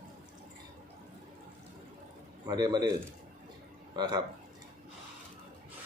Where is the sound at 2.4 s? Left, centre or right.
Centre.